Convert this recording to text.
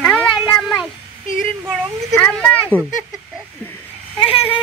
ᱤᱧ ᱨᱮᱱ ᱜᱚᱲᱚᱢ ᱜᱤᱫᱽᱨᱟᱹ᱾